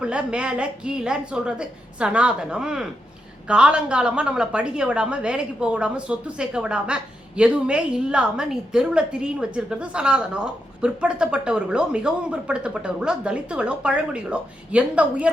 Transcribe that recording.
மேல கீழேன்னு சொல்றது சனாதனம். காலங்காலமா நம்மளை படிக்க விடாம, வேலைக்கு போக விடாம, சொத்து சேர்க்க விடாம, எதுவுமே இல்லாம நீ தெருவுல திரின்னு வச்சிருக்கிறது சனாதனம். பிற்படுத்தப்பட்டவர்களோ, மிகவும் பிற்படுத்தப்பட்டவர்களோ, தலித்துகளோ, பழங்குடிகளோ எந்த உயர்